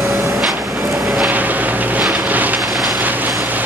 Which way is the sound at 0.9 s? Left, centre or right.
Centre.